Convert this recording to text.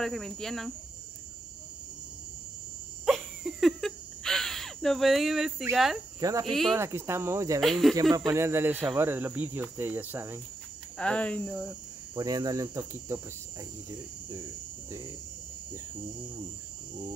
Para que me entiendan. Lo pueden investigar. ¿Qué onda, people? Aquí estamos, ya ven, siempre poniéndole el sabor de los vídeos, ustedes ya saben. Ay, no. Poniéndole un toquito, pues, ahí de su gusto.